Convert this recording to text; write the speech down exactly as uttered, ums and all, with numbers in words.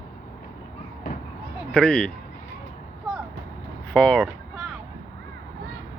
Three. Four. Four.